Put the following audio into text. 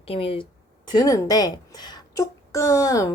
느낌이 드는데 조금.